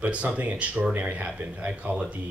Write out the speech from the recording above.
But something extraordinary happened. I call it the